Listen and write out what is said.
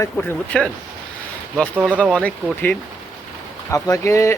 কঠিন, বুঝছেন? বাস্তবতা অনেক কঠিন। আপনাকে।